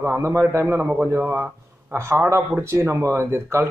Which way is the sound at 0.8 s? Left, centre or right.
Centre.